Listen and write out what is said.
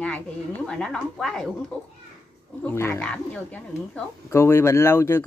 Ngày thì nếu mà nó nóng quá thì uống thuốc hạ cảm vô cho nó đừng sốt. Cô bị bệnh lâu chưa?